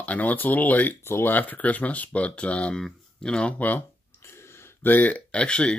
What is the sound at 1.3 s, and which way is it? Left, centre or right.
Speech, left.